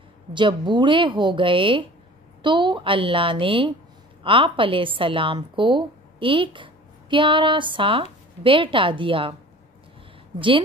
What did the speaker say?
जब बूढ़े हो गए तो अल्लाह ने आप अलैहिस्सलाम को एक प्यारा सा बेटा दिया। जिन।